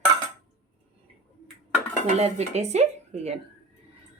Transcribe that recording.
మళ్ళీ అది పెట్టేసి ఇక.